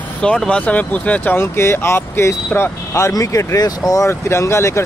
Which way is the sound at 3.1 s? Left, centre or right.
Left.